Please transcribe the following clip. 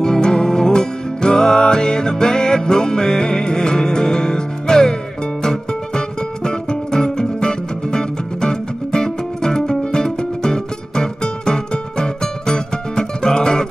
Caught in a bad romance. Yeah.